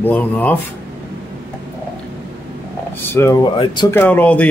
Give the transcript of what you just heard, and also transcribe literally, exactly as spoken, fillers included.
Blown off. So I took out all the